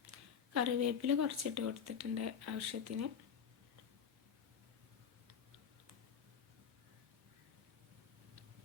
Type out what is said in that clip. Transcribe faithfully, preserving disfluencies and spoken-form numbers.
കറിവേപ്പില കുറച്ചിട്ട് കൊടുത്തിട്ടുണ്ട് ആവശ്യത്തിന്.